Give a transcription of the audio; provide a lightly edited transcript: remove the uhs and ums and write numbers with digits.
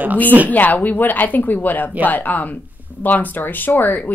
We would. I think we would have. But long story short, we